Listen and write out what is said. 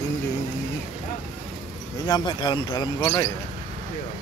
Ini nyampe dalam-dalam kono ya. Iya.